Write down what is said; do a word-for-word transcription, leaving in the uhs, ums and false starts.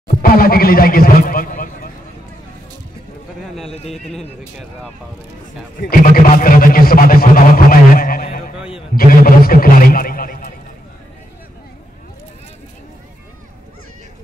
पहला के लिए जाएंगे इस वक्त। टीमों की बात करें तो जिस बात इस वक्त समय है जूनियर ब्रदर्स के खिलाड़ी।